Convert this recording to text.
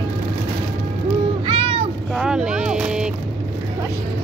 Garlic.